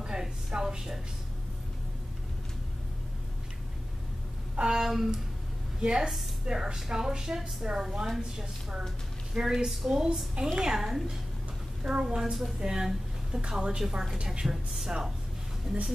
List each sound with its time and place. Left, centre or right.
0.0 s a woman's voice: centre
4.6 s a woman's voice: centre
11.8 s a woman's voice: right
12.2 s a woman's voice: centre